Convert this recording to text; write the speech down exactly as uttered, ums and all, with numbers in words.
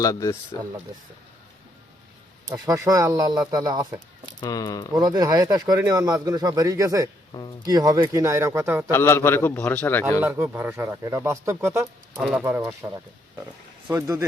আল্লাহ দিচ্ছে। আল্লাহ দিচ্ছে। আর সবসময় আল্লাহ আল্লাহ তাআলা আছে। হুম। কোনোদিন হায়াতাস করেনি, আমার মাছগুলো সব বেরিয়ে গেছে, কি হবে কি না এরকম কথা। আল্লাহর পরে খুব ভরসা রাখে। আল্লাহর খুব ভরসা রাখে, এটা বাস্তব কথা, আল্লাহর পরে ভরসা রাখে। চোদ্দ দিন।